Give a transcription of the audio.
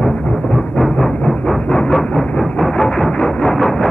(no speech)